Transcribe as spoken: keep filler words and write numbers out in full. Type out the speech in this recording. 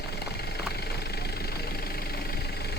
(no speech)